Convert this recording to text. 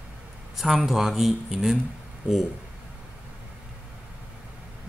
3 더하기 2는 5.